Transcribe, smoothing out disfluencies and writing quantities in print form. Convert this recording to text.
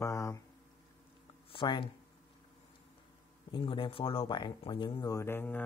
Và fan, những người đang follow bạn và những người đang.